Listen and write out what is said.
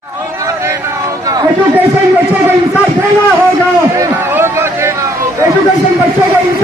Education बच्चों को इंसाफ देना होगा। एजुकेशन बच्चों को।